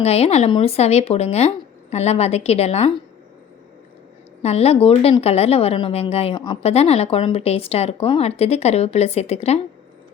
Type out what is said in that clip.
வெங்காயம் நல்லா முழுசாகவே போடுங்க. நல்லா வதக்கிடலாம். நல்லா கோல்டன் கலரில் வரணும் வெங்காயம். அப்போ தான் நல்லா குழம்பு டேஸ்ட்டாக இருக்கும். அடுத்தது கருவேப்பிலை சேர்த்துக்கிறேன்.